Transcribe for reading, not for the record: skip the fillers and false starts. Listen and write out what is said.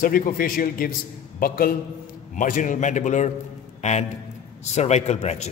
Cervicofacial gives buccal, marginal mandibular, and cervical branches.